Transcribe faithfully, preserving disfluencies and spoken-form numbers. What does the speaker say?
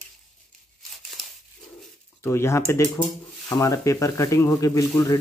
तो यहाँ पे देखो हमारा पेपर कटिंग होके बिल्कुल रेडी।